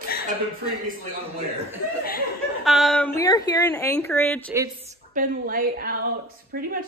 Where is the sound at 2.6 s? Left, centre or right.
Centre.